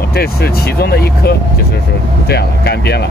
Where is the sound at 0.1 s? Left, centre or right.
Left.